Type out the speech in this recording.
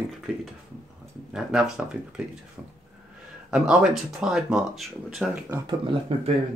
Completely different. Now for something completely different. I went to Pride March, which I left my beer in.